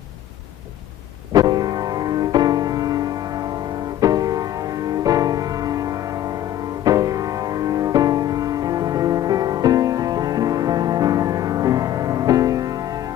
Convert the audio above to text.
(no speech)